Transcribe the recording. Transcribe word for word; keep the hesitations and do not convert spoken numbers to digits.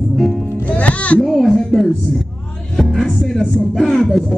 Lord have mercy. I said the survivors.